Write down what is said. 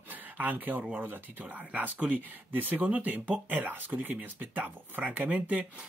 anche a un ruolo da titolare. L'Ascoli del secondo tempo è l'Ascoli che mi aspettavo. Francamente.